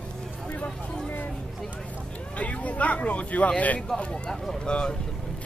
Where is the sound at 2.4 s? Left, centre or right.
Left.